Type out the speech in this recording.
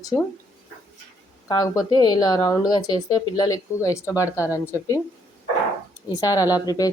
కాకపోతే ఇలా రౌండ్గా చేస్తే పిల్లలు ఎక్కువగా ఇష్టపడతారని చెప్పి ఈసారి అలా ప్రిపేర్.